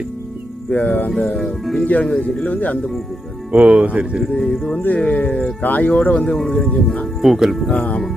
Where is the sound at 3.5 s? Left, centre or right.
Right.